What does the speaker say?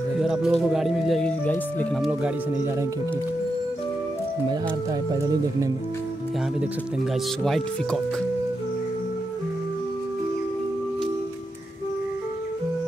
इधर आप लोगों को गाड़ी मिल जाएगी गाइस, लेकिन हम लोग गाड़ी से नहीं जा रहे हैं क्योंकि मज़ा आता है पैदल ही देखने में। यहाँ पे देख सकते हैं guys white peacock.